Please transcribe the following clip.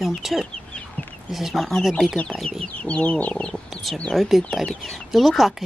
Film too. This is my other bigger baby. Whoa, that's a very big baby. You look like a